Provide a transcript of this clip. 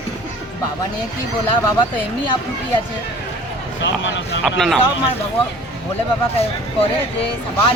বাবা নিয়ে কি বলা, বাবা তো এমনি আপরূপী আছে। আপনার নাম? সব আমার ভগবান ভোলে বাবা করে যে সবার।